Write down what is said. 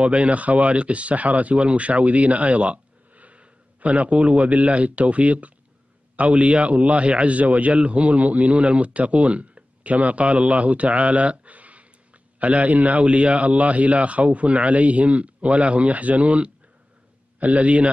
وبين خوارق السحرة والمشعوذين أيضا. فنقول وبالله التوفيق: أولياء الله عز وجل هم المؤمنون المتقون، كما قال الله تعالى: ألا إن أولياء الله لا خوف عليهم ولا هم يحزنون، الذين